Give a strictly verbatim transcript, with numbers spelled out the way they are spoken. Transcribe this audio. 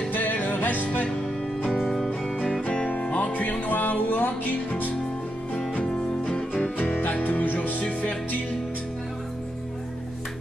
C'était le respect, en cuir noir ou en kilt, t'as toujours su faire tilt.